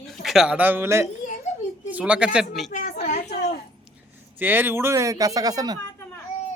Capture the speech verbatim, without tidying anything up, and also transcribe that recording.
கடவுளே, சுளக்க சட்னி. சரி விடு, கச கசன்னு.